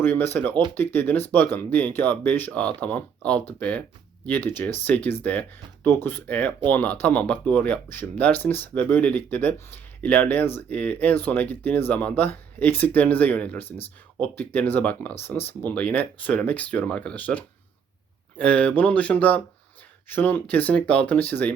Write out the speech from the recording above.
Mesela optik dediniz. Bakın, deyin ki 5A tamam, 6B, 7C, 8D, 9E, 10A tamam, bak doğru yapmışım dersiniz ve böylelikle de ilerleyen en sona gittiğiniz zaman da eksiklerinize yönelirsiniz. Optiklerinize bakmalısınız. Bunu da yine söylemek istiyorum arkadaşlar. Bunun dışında şunun kesinlikle altını çizeyim.